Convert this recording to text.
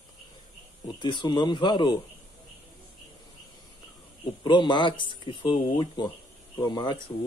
O Tsunami varou. O Promax, que foi o último, ó. Promax, o